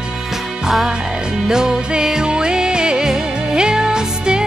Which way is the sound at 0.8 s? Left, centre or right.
Centre.